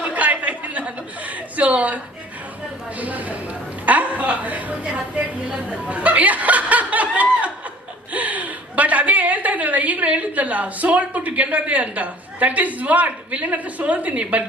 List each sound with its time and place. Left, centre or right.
0.0 s chuckle: right
3.0 s a man's voice: right
5.9 s snicker: right
8.1 s a woman's voice: right